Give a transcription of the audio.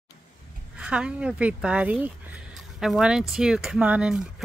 Hi everybody. I wanted to come on and